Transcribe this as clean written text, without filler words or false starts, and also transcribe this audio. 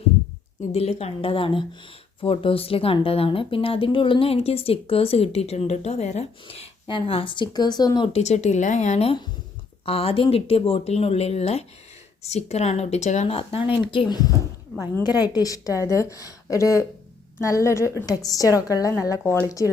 ഇതിൽ കണ്ടതാണ്, ഫോട്ടോസിൽ കണ്ടതാണ്. പിന്നെ അതിന്റെ ഉള്ളിൽ നിന്ന് എനിക്ക് സ്റ്റിക്കേഴ്സ് കിട്ടിയിട്ടുണ്ട് കേട്ടോ. വേറെ ഞാൻ ആ സ്റ്റിക്കേഴ്സൊന്നും ഒട്ടിച്ചിട്ടില്ല. ഞാൻ ആദ്യം കിട്ടിയ ബോട്ടിലിനുള്ളിലുള്ള സ്റ്റിക്കറാണ് ഒട്ടിച്ചത്. കാരണം അതാണ് എനിക്ക് ഭയങ്കരമായിട്ട് ഇഷ്ടമായത്. ഒരു നല്ലൊരു ടെക്സ്ചറൊക്കെ ഉള്ള നല്ല ക്വാളിറ്റി.